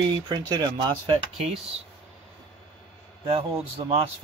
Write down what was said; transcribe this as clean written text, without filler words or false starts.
We printed a MOSFET case that holds the MOSFET.